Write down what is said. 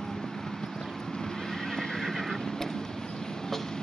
(no speech)